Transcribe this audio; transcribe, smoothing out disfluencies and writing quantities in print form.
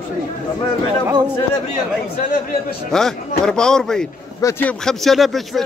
5000 ريال، 5000 ريال باش. ها 44 بعتيه ب 5000 باش.